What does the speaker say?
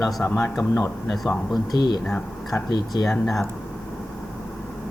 เราสามารถกำหนดใน 2 พื้นที่นะครับ cut region นะครับ